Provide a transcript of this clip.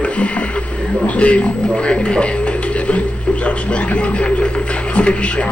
Dave, it was outstanding. Take a shower.